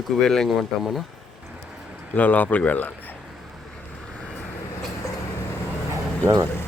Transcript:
కుబేరలింగం అంటాం మనం. ఇలా లోపలికి వెళ్ళాలి. ఇలా.